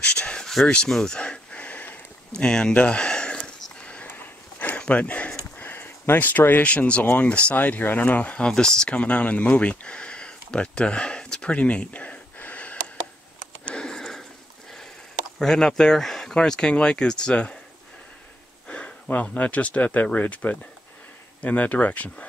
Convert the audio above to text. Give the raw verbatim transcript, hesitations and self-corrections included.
Very smooth. And, uh, but nice striations along the side here. I don't know how this is coming out in the movie, but uh, it's pretty neat. We're heading up there. Clarence King Lake is, uh, well, not just at that ridge, but in that direction.